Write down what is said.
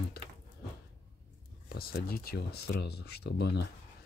Посадить его сразу, чтобы она.